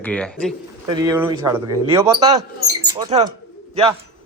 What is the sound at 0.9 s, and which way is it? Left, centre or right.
A man's voice, centre.